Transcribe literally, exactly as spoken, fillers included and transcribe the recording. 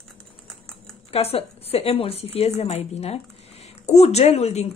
ca să se emulsifieze mai bine, cu gelul din